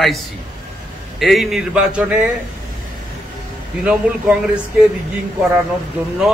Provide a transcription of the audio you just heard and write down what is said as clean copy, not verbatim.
এই নির্বাচনে তৃণমূল কংগ্রেসকে রিগিং করানোর জন্য।